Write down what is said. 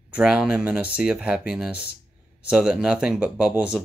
Drown him in a sea of happiness, so that nothing but bubbles of